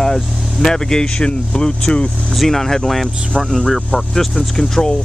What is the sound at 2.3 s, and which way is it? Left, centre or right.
Speech, centre.